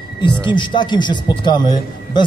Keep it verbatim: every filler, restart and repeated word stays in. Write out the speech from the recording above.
I z kimś takim się spotkamy, bez